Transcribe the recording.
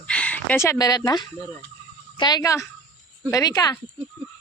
कशात, बऱ्यात ना? काय का, बरी का?